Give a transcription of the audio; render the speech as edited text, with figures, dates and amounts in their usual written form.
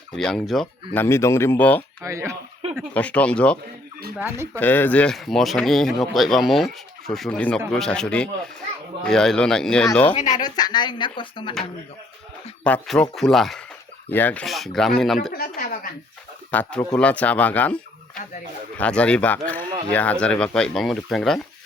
Re·angjok. Name dongrimbo. Kosto ong·jok. Je mosani nokko i·bamung, sosuni nokko sasuni. Ia ilo nang·ni ilo. Patrokula. Ia gramni nam Patrokula cha bagan. Hazaribagh. Ia Hazaribagh i·bamung ripengrang.